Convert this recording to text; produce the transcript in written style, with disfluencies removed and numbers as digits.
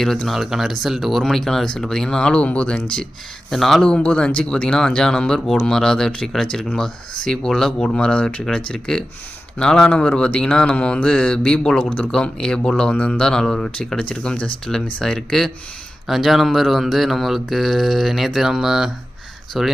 24க்கான result, 1 மணிக்கான result பார்த்திங்கன்னா 495. இந்த 495க்கு பார்த்திங்கன்னா அஞ்சாம் நம்பர் போர்டு மாறாத வெற்றி கிடச்சிருக்குன்பா. சி போர்டில் போர்டு மாறாத வெற்றி கிடச்சிருக்கு. நாலாம் நம்பர் பார்த்திங்கன்னா நம்ம வந்து பி போர்டில் கொடுத்துருக்கோம். ஏ போர்டில் வந்திருந்தால் நல்ல ஒரு வெற்றி கிடச்சிருக்கும். ஜஸ்ட்டில் மிஸ் ஆகிருக்கு. அஞ்சாம் நம்பர் வந்து நம்மளுக்கு நேற்று நம்ம சொல்லி.